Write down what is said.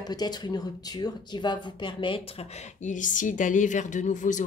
Peut-être une rupture qui va vous permettre ici d'aller vers de nouveaux